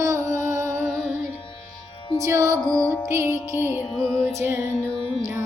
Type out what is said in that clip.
জগতে কেহ যেন না।